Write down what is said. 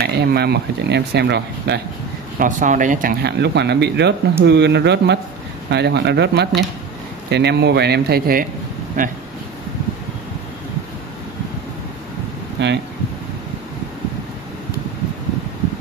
Em mở cho anh em xem rồi. Đây, lò xo đây nhé, chẳng hạn lúc mà nó bị rớt, nó hư, nó rớt mất. Đấy, chẳng hạn nó rớt mất nhé, thì anh em mua về anh em thay thế. Này. Đấy.